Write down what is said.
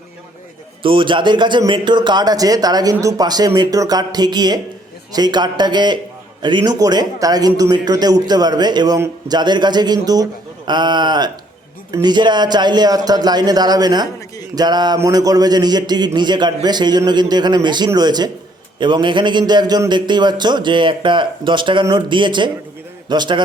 তো যাদের কাছে মেট্রোর কার্ড আছে তারা কিন্তু পাশে মেট্রোর কার্ড ঠেকিয়ে সেই কার্ডটাকে রিনিউ করে তারা কিন্তু মেট্রোতে উঠতে পারবে। এবং যাদের কাছে কিন্তু নিজেরা চাইলে অর্থাৎ লাইনে দাঁড়াবে না, যারা মনে করবে যে নিজের টিকিট নিজে কাটবে, সেই জন্য কিন্তু এখানে মেশিন রয়েছে। এবং এখানে কিন্তু একজন দেখতেই পাচ্ছ যে একটা 10 টাকার নোট দিয়েছে, 10 টাকার।